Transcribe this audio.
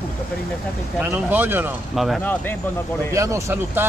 Per il mercato interno. Ma non vogliono. Vabbè. Ma no, debbono volere. Dobbiamo salutare.